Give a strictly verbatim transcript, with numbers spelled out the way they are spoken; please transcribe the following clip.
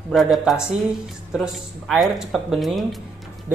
Beradaptasi, terus air cepat bening.